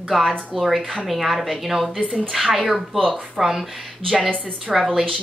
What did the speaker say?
God's glory coming out of it. You know, this entire book from Genesis to Revelation.